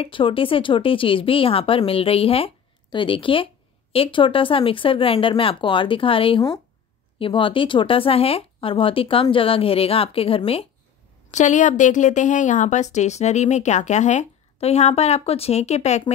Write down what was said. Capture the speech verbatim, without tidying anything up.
छोटी से छोटी चीज़ भी यहाँ पर मिल रही है। तो ये देखिए, एक छोटा सा मिक्सर ग्राइंडर मैं आपको और दिखा रही हूँ। ये बहुत ही छोटा सा है और बहुत ही कम जगह घेरेगा आपके घर में। चलिए अब देख लेते हैं यहाँ पर स्टेशनरी में क्या क्या है। तो यहाँ पर आपको छः के पैक में।